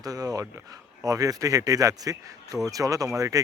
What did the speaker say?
তো অবভিয়াসলি হেঁটেই যাচ্ছি। তো চলো তোমাদেরকে।